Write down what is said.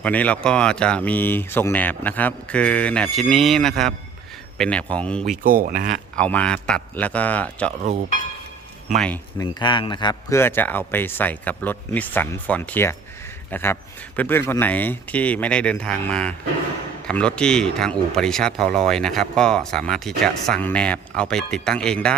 วันนี้เราก็จะมีส่งแหนบนะครับ คือแหนบชิ้นนี้นะครับ เป็นแหนบของวีโก้นะฮะเอามาตัดแล้วก็เจาะรู ใหม่หนึ่งข้างนะครับ เพื่อจะเอาไปใส่กับรถนิสสันฟรอนเทีย นะครับ เพื่อนๆคนไหนที่ไม่ได้เดินทางมา ทำรถที่ทางอู่ปริชาติเผาลอยนะครับ ก็สามารถที่จะสั่งแหนบเอาไปติดตั้งเองได้